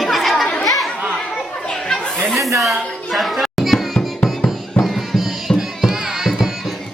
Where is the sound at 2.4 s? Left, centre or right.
Right.